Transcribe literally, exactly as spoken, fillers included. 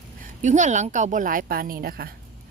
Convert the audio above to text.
อยู่เฮือนหลังเก่าบ่หลายปานนี้นะคะ